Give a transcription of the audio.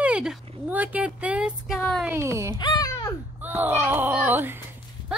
Look at this guy. Oh.